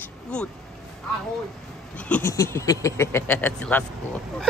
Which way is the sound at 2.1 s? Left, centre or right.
Centre.